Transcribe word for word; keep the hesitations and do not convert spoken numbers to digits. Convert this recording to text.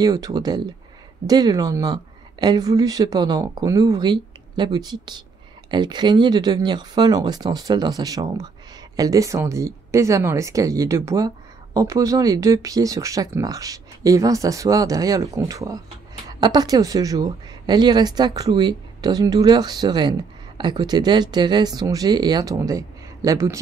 Autour d'elle. Dès le lendemain, elle voulut cependant qu'on ouvrît la boutique. Elle craignait de devenir folle en restant seule dans sa chambre. Elle descendit pesamment l'escalier de bois en posant les deux pieds sur chaque marche, et vint s'asseoir derrière le comptoir. À partir de ce jour, elle y resta clouée dans une douleur sereine. À côté d'elle, Thérèse songeait et attendait. La boutique.